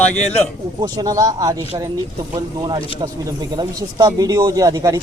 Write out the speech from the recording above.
लागेल. उपोषणाला अधिकाऱ्यांनी तब्बल 2-2.5 तास विलंब केला. विशेषतः बीडीओ जे अधिकारी.